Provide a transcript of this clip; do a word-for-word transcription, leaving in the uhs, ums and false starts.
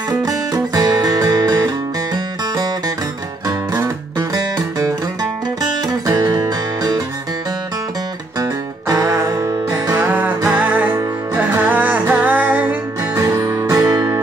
I, I, I, I.